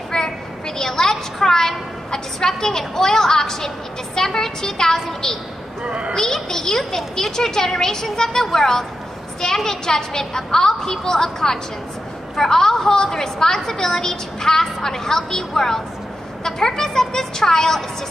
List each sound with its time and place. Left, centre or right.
0.1 s a sound: centre
0.7 s a woman's voice: centre
5.9 s a child's voice: right
6.1 s a woman's voice: centre